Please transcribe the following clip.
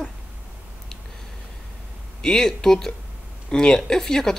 И тут не FE,